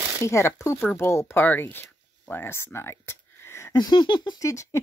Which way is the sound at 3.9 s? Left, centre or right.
Left.